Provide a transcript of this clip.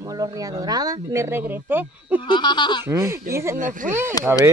Como los Ría Dorada, me regresé. Y se me fui. A ver.